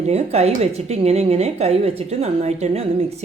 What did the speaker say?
കൈ വെച്ചിട്ട് ഇങ്ങനെ ഇങ്ങനെ കൈ വെച്ചിട്ട് നന്നായിട്ട് തന്നെ ഒന്ന് മിക്സ്.